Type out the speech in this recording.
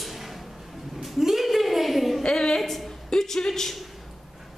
Nil Nehri. Evet. 3-3.